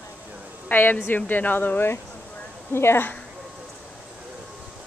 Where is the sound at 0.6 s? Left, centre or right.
Left.